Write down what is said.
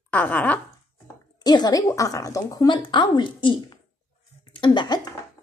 اغرا، إغري وأغرا، donc هما ال A وال I. من بعد.